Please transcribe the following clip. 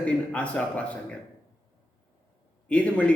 ஆசாபாசங்கள். நீதிமொழி.